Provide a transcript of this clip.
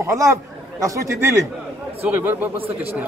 חלב, יעשו איתי דילים. סורי, בוא תסתכל שנייה.